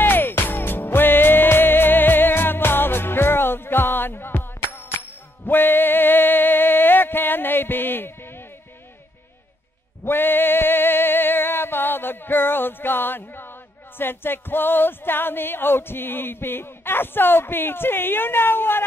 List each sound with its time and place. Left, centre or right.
0.0 s music: left
10.0 s music: left